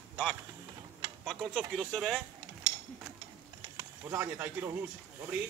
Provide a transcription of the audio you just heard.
Tak, pak koncovky do sebe. Pořádně, tady ty jdou hůř. Dobrý.